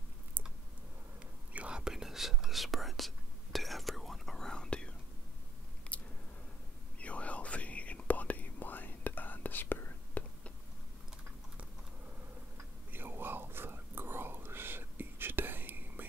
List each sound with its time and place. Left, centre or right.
1.5 s whispering: centre
5.9 s a sound: centre
7.0 s whispering: centre
12.9 s whispering: right